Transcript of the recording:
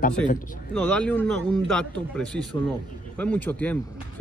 Tan perfectos. No, darle un dato preciso no, fue mucho tiempo.